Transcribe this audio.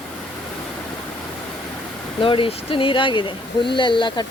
ನೋಡಿ, ಇಷ್ಟು ನೀರಾಗಿದೆ, ಹುಲ್ಲೆಲ್ಲ ಕಟ್.